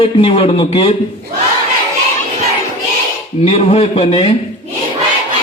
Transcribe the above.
निवडणुकीत निर्भयपणे.